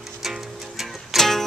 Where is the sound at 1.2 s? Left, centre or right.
Centre.